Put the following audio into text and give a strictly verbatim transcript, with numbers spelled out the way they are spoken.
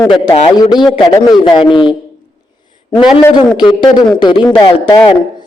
இந்த தாயுடைய கடமைதானே. நல்லதும் கெட்டதும் தெரிந்தால்தான்.